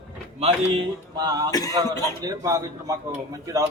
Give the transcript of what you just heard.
మాది మా ఆనందరావు గారు బాగా ఇక్కడ మాకు మంచి.